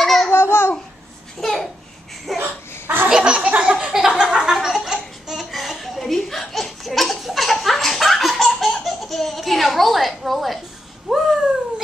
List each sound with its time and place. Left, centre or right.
0.0 s babbling: centre
0.3 s babbling: left
1.4 s babbling: centre
2.3 s a sound: right
3.1 s laughter: centre
3.3 s laughter: right
4.2 s a sound: centre
5.6 s laughter: centre
11.1 s a sound: centre